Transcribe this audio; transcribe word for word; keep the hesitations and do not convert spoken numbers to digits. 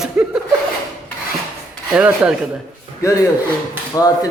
Evet arkadaşlar. Görüyorsunuz Fatih.